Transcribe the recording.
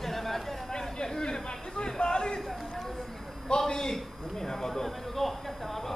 Babi! Miért nem adok?